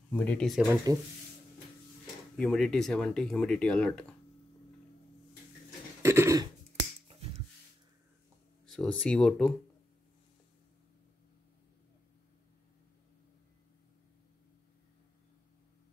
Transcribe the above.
Humidity 70, humidity 70, humidity alert. So CO2.